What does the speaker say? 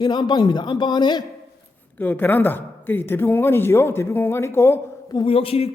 이건 안방입니다. 안방 안에 그 베란다, 그 대피 공간이지요. 대피 공간 있고 부부 욕실.